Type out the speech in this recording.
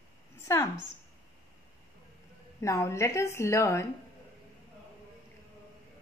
Sums. Now let us learn.